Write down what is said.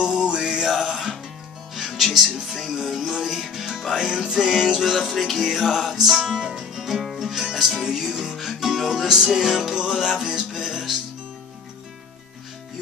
We are chasing fame and money, buying things with our flaky hearts. As for you, you know the simple life is best.